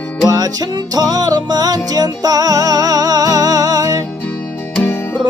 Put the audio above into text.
ว่าฉันทรมานเจียนตาย